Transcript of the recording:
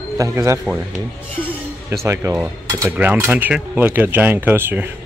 What the heck is that for, dude? Just like a, it's a ground puncher. Look, a giant coaster.